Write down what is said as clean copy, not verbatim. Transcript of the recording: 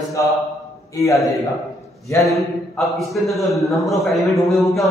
का ए आ जाएगा। यानी अब इसके अंदर जो number of element होंगे वो क्या?